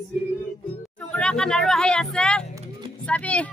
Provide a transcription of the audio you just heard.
Chokra khan aru ahi ase. Sabi.